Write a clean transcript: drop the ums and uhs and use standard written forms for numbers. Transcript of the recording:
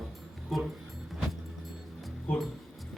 Khut. Khut.